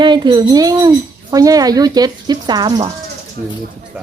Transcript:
ญ่ถือยิงพ่อใหญ่อายุ73บ่ 73